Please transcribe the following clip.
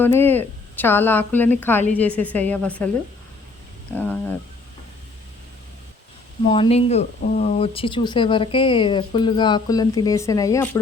చాలా ఆకులని ఖాళీ చేసేసాయి అవి అసలు. మార్నింగ్ వచ్చి చూసే వరకే ఫుల్గా ఆకులను తినేసినాయి. అప్పుడు.